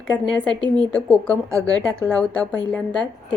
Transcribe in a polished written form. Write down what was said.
करण्यासाठी मी इथं कोकम आगळ टाकला होता पहिल्यांदा.